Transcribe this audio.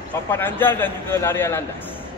Papan anjal dan juga larian landas.